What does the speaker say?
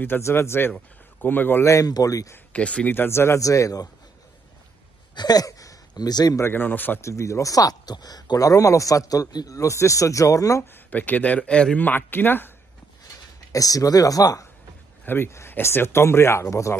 Finita 0-0, come con l'Empoli che è finita 0-0. Non mi sembra che non ho fatto il video, l'ho fatto. Con la Roma l'ho fatto lo stesso giorno perché ero in macchina e si poteva fare, capito? E se ho ubriaco, poi tra